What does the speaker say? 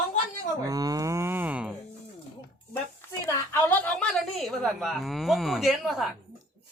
องคนยังว่าเว้ย แบบสินะเอารถออกมาแล้วนี่ว่าสั่นว่าคนตู้เย็นว่าสั่น